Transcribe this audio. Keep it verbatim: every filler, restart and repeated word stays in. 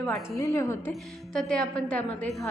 वाटलेले होते तर ते आपण त्यामध्ये घाल.